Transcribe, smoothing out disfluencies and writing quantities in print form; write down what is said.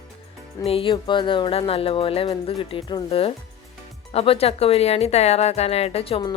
നെയ്യ് ഇപ്പോൾ ഇതിവിടെ നല്ലപോലെ വെന്ത് കിട്ടിയിട്ടുണ്ട്. അപ്പോൾ ചക്ക ബിരിയാണി തയ്യാറാക്കാനായിട്ട് ചുമന്ന